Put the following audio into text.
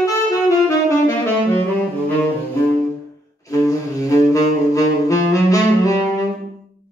(no speech)